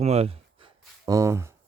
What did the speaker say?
정말.